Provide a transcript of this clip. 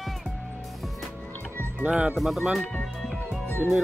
Nah teman-teman, ini.